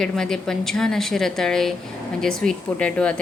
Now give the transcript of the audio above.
मार्केटमध्ये पण छान असे रताळे म्हणजे स्वीट पोटॅटो आता.